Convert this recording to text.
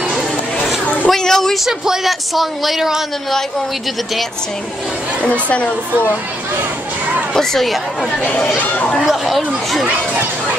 Wait, no, we should play that song later on in the night when we do the dancing in the center of the floor. But so yeah. Do the Harlem Shake.